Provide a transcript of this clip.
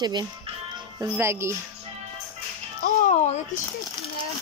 Ciebie. Veggie. O, jakie świetne.